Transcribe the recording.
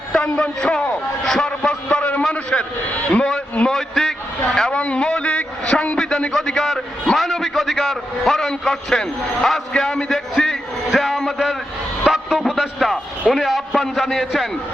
নাট্যাঙ্গন সহ সর্বস্তরের মানুষের নৈতিক এবং মৌলিক সাংবিধানিক অধিকার, মানবিক অধিকার হরণ করছেন। আজকে আমি দেখছি যে আমাদের তথ্য উপদেষ্টা উনি আহ্বান জানিয়েছেন।